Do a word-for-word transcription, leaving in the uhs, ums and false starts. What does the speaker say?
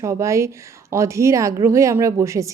সবাই অধীর আগ্রহে আমরা বসেছি।